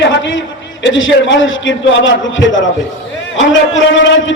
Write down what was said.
হাঁটি, এদেশের মানুষ কিন্তু আবার রুখে দাঁড়াবে। আমরা পুরানো রাজনীতি।